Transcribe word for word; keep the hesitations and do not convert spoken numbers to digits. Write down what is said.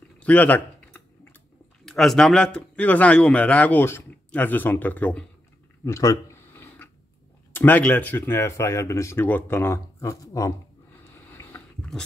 Figyeljetek, ez nem lett igazán jó, mert rágós, ez viszont tök jó. Úgyhogy meg lehet sütni airfryerben is nyugodtan a, a, a, a.